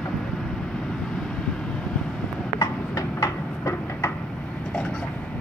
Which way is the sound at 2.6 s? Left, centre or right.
Left.